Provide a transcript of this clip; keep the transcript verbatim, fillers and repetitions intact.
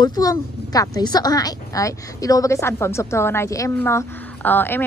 Đối phương cảm thấy sợ hãi. Đấy, thì đối với cái sản phẩm sập thờ này thì em uh, em.